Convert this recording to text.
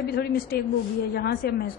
भी थोड़ी मिस्टेक हो गई है, यहाँ से अब मैं।